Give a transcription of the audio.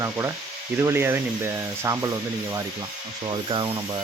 கூட இது வழியாகவே நம்ம சாம்பல் வந்து நீங்கள் வாரிக்கலாம். ஸோ அதுக்காகவும் நம்ம.